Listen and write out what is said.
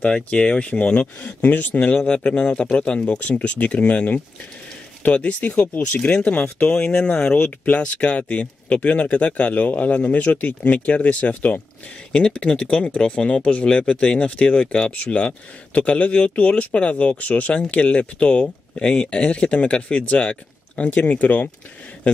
Και όχι μόνο. Νομίζω στην Ελλάδα πρέπει να είναι από τα πρώτα unboxing του συγκεκριμένου. Το αντίστοιχο που συγκρίνεται με αυτό είναι ένα Rode Plus κάτι, το οποίο είναι αρκετά καλό, αλλά νομίζω ότι με κέρδισε αυτό. Είναι πυκνοτικό μικρόφωνο, όπως βλέπετε είναι αυτή εδώ η κάψουλα. Το καλώδιό του όλως παραδόξως, αν και λεπτό, έρχεται με καρφί jack, αν και μικρό.